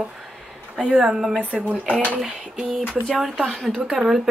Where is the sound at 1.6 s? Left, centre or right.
Right.